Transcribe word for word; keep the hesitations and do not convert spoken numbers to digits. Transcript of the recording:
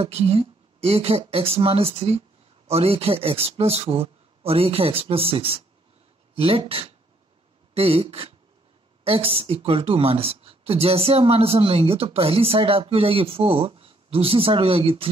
रखी हैं, एक है x minus three और एक है x plus four और एक है x plus six. Let take x equal to minus, तो जैसे आप माइनस वन लेंगे तो पहली साइड आपकी हो जाएगी फोर, दूसरी साइड हो जाएगी थ्री।